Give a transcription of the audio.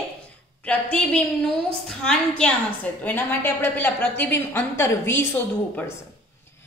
પ્રતિબિંબનું સ્થાન ક્યાં હશે? તો એના માટે આપણે પેલા પ્રતિબિંબ અંતર વી શોધવું પડશે.